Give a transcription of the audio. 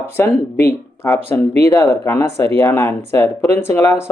Option B தான் அதற்கான சரியான ஆன்சர். புரிஞ்சுங்களா?